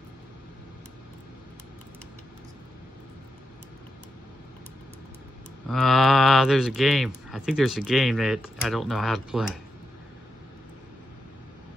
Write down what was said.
There's a game. I think there's a game that I don't know how to play.